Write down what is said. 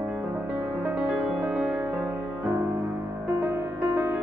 (no speech)